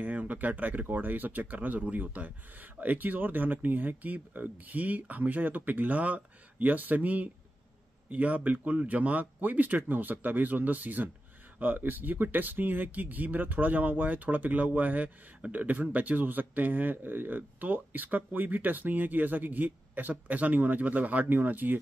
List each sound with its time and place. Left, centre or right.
0.0 s speech: right